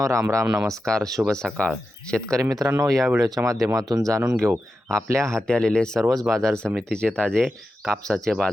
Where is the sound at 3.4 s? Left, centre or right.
Right.